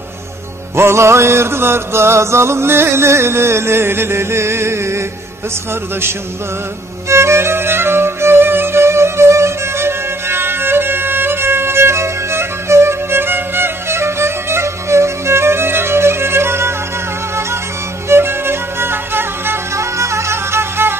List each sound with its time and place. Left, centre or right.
0.7 s music: right
7.1 s music: right
18.0 s music: right